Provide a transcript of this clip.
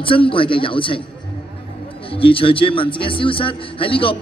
珍貴嘅友情。而隨住文字嘅消失，喺呢個。